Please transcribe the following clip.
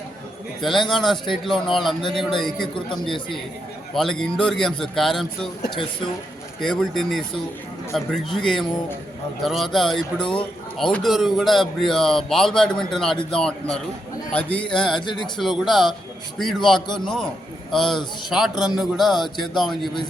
తెలంగాణ స్టేట్లో ఉన్న వాళ్ళందరినీ కూడా ఏకీకృతం చేసి వాళ్ళకి indoor games, carroms, chess, table tennis, bridge game, తర్వాత ఇప్పుడు అవుట్డోర్ కూడా బాల్ బ్యాడ్మింటన్ ఆడిద్దాం అంటున్నారు. అది అథ్లెటిక్స్లో కూడా స్పీడ్ వాక్ను, షార్ట్ రన్ కూడా చేద్దామని చెప్పేసి.